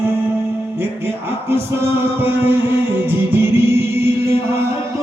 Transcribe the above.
एक अक्सा पर जिब्रील।